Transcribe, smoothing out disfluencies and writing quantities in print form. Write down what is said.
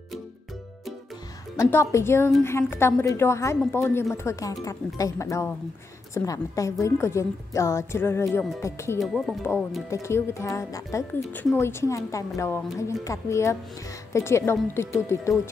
បន្ទាប់ពីយើងហាន់ខ្ទឹមរួចរាល់ហើយបងប្អូនយើងមកធ្វើការកាត់ម្ទេសម្ដង។ សម្រាប់ម្ទេសវិញក៏យើងជ្រើសរើសយកម្ទេសខៀវបងប្អូន។ ម្ទេសខៀវគឺថាដាក់ទៅគឺឈ្ងុយឆ្ងាញ់តែម្ដង ហើយយើងកាត់វាទៅជាដុំទូចទូចទូច។